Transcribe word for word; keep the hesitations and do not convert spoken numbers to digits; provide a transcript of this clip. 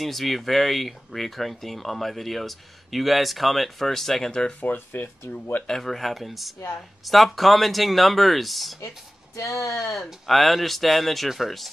Seems to be a very reoccurring theme on my videos. You guys comment first, second, third, fourth, fifth, through whatever happens. Yeah. Stop commenting numbers. It's dumb. I understand that you're first.